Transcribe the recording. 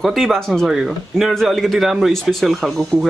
कति बाँच्न सकेको। यिनीहरू चाहिँ अलिकति राम्रो स्पेसल खालको कुखुरा।